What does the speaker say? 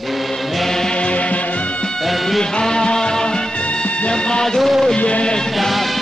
နဲ့တွေဟာ မြန်မာတို့ရဲ့တာ။